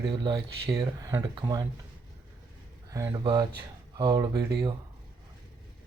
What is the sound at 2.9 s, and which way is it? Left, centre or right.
Speech, centre.